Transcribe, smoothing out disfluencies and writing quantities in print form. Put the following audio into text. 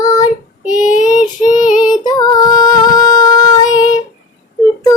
এ হৃদয়।